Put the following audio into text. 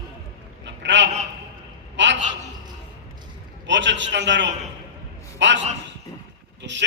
Na prawo. Patrz. Poczet sztandarowy. Baczność. Do.